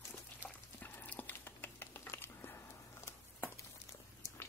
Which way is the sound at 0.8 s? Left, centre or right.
Left.